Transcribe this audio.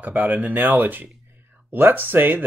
About an analogy. Let's say